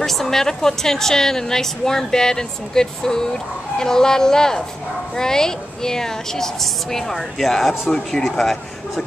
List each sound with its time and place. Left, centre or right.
0.0 s speech: centre